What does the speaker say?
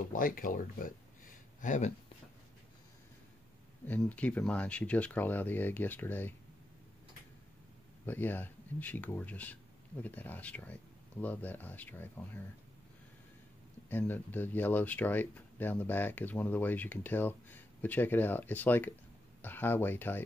Light colored, but I haven't. And keep in mind, she just crawled out of the egg yesterday. But yeah, isn't she gorgeous? Look at that eye stripe. I love that eye stripe on her. And the yellow stripe down the back is one of the ways you can tell. But check it out. It's like a highway type.